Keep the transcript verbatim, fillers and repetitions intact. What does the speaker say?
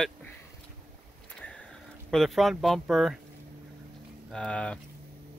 For the front bumper, uh,